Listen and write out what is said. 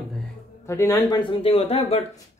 39 point something होता है, but.